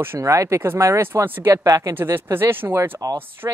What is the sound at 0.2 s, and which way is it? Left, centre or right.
Speech, right.